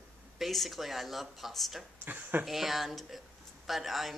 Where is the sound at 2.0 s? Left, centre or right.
Right.